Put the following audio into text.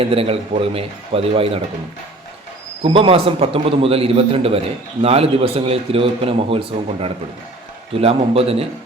കേന്ദ്രങ്ങൾക്ക് പുറമെ പതിവായി നടക്കുന്നു. കുംഭമാസം 19 മുതൽ 22 വരെ 4 ദിവസങ്ങളിൽ തിരുവപ്പന മഹോത്സവം കൊണ്ടാടപ്പെടുന്നു. തുലാം 9-ന്.